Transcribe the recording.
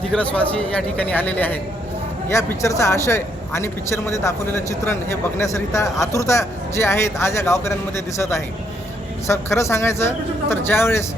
दिग्रसवासी या ठिकाणी आलेले आहेत. या पिक्चरचा आशय आणि पिक्चरमध्ये दाखवलेलं चित्रण हे बघण्याकरिता आतुरता जे आहेत आज या गावकऱ्यांमध्ये दिसत आहे. सर, खरं सांगायचं तर ज्यावेळेस